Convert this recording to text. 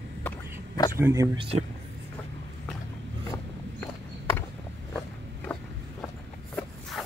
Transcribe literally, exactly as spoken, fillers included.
There's my neighbors too.